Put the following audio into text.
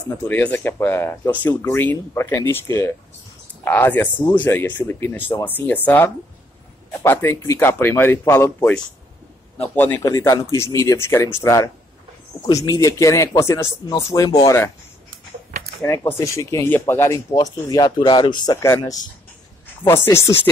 Natureza, que é o estilo green, para quem diz que a Ásia é suja e as Filipinas são assim, assado. Epá, tem que ficar primeiro e fala depois. Não podem acreditar no que os mídias vos querem mostrar. O que os mídias querem é que vocês não se vão embora. Querem é que vocês fiquem aí a pagar impostos e a aturar os sacanas que vocês sustentam.